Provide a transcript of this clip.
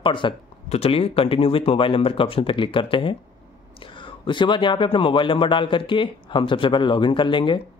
पढ़ सकते। तो चलिए continue with mobile number के ऑप्शन पर क्लिक करते हैं। उसके बाद यहाँ पे अपना मोबाइल नंबर डाल करके हम सबसे पहले लॉगिन कर लेंगे।